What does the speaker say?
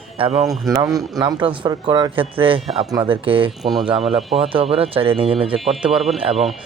এবং নাম ট্রান্সফার করার ক্ষেত্রে আপনাদেরকে কোনো ঝামেলা পোহাতে হবে না, চাইলে নিজে নিজে করতে পারবেন এবং।